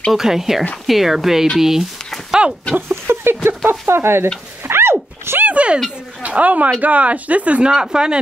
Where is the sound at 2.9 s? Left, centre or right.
Right.